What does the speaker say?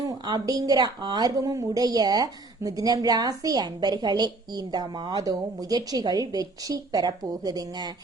அப்படிங்கிற ஆர்வமும் உடைய மிதுனம் ராசி அன்பர்களே, இந்த மாதம் முயற்சிகள் வெற்றி பெறப்போகுதுங்க.